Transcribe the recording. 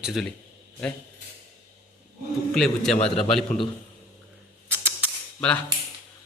ತುಲಿ ಪುಕ್ಲೆ ಪುಚ್ಚೆ ಮಾತ್ರ ಬಲಿಪುಂಡು ಬಲ.